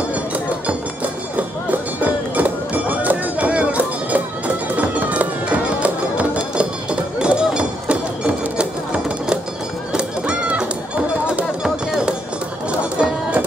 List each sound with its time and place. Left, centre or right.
2.3 s music: right
9.9 s goose: centre
11.3 s music: centre